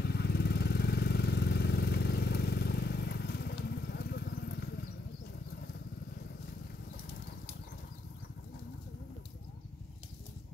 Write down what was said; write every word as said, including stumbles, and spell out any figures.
(no speech)